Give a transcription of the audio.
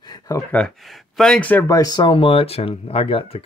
Okay. Thanks, everybody, so much. And I got to